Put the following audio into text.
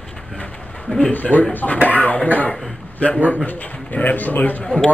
I guess that makes sense. That work, Mr. Absolutely.